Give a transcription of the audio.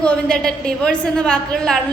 ഗോവിന്ദേട്ടൻ divorce എന്ന വാക്കുകളിലാണ്.